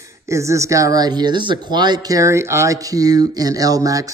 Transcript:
Is this guy right here. This is a Quiet Carry IQ and LMAX